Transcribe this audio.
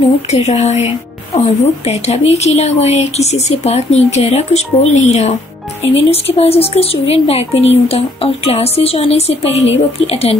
Note कर रहा है और वो बैठा भी अकेला हुआ है, किसी से बात नहीं कर रहा, कुछ बोल नहीं रहा। इवन उसके पास उसका स्टूडेंट बैग भी नहीं होता और क्लास से जाने से पहले वो अपनी अटेंडेंस।